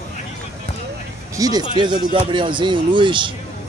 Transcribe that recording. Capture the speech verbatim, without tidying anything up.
Que defesa do Gabrielzinho Luz.